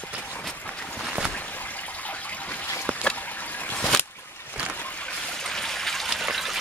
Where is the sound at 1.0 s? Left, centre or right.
Centre.